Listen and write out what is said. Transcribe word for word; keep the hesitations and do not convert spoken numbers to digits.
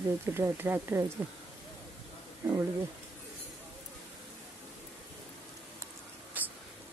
வச்சு டிராக்டர் வச்சு உழுது.